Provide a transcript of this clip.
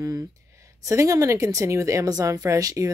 So I think I'm going to continue with Amazon Fresh, even